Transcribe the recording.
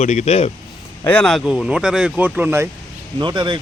అడిగితే, అయ్యా నాకు 120 కోట్లు ఉన్నాయి, 120.